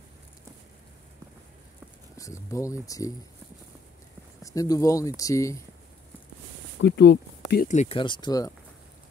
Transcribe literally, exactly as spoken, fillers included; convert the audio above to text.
С болници, с недоволници, които пият лекарства.